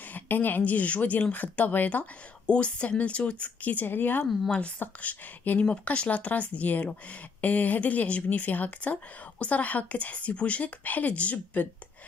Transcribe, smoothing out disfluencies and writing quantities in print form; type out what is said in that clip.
أنا عندي الجوا ديال المخدة بيضة واستعملته وتكيت عليها ما لصقش، يعني ما بقاش la trace ديالو. هذا اللي عجبني فيها أكثر. وصراحة كتحسي بوجهك بحال تجبد.